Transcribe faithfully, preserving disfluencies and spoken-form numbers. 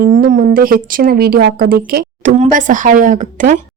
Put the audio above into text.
ಇನ್ನು ಮುಂದೆ ಹೆಚ್ಚಿನ ವಿಡಿಯೋ ಹಾಕೋದಕ್ಕೆ ತುಂಬ ಸಹಾಯ ಆಗುತ್ತೆ.